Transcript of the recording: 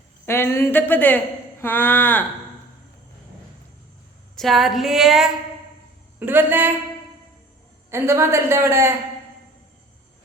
എന്തപ്പത്? ആ ചാർലിയേ, ഇങ്ങട് വന്നേ. എന്താ മതലിന്റെ അവിടെ?